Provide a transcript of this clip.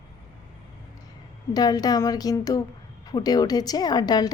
ডালটা আমার কিন্তু ফুটে উঠেছে আর ডালটা।